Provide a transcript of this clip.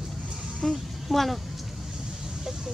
Bueno.